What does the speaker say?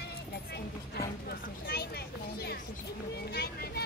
Letztendlich 43 Euro.